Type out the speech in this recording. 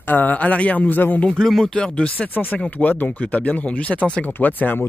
À l'arrière, nous avons donc le moteur de 750 watts, donc tu as bien entendu 750 watts, c'est un moteur.